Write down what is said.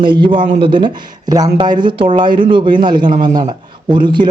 നെയ്യ് വാങ്ങുന്നതിന് 2900 രൂപയും നൽകണമെന്നാണ്. 1 കിലോ.